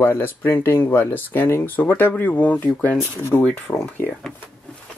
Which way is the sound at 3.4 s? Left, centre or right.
Centre.